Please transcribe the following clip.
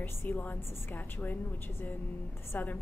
Ceylon, Saskatchewan, which is in the southern